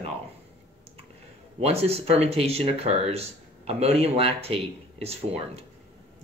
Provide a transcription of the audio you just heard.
Once this fermentation occurs, ammonium lactate is formed.